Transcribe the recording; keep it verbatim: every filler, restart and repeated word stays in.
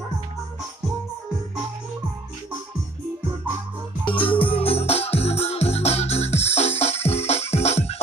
(no speech)